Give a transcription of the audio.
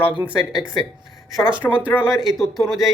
Blogging site এক্সে। স্বরাষ্ট্র মন্ত্রণালয়ের এই তথ্য অনুযায়ী।